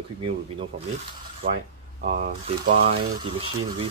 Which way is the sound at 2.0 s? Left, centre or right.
Right.